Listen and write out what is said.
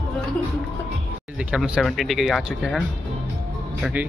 देखिए हम लोग 17 डिग्री आ चुके हैं। 17।